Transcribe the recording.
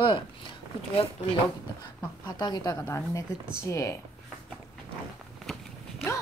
그 조약돌을 여기다 막 바닥에다가 놨네, 그치?